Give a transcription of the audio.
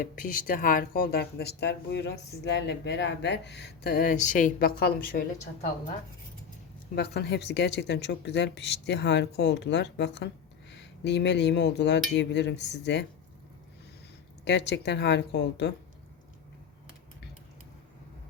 Pişti, harika oldu arkadaşlar. Buyurun sizlerle beraber bakalım şöyle çatalla. Bakın hepsi gerçekten çok güzel pişti. Harika oldular. Bakın lime lime oldular diyebilirim size. Gerçekten harika oldu.